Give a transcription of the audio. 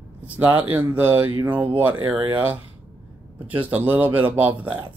It's not in the you know what area, but just a little bit above that.